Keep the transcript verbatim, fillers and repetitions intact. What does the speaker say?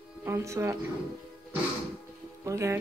Onto that. Okay.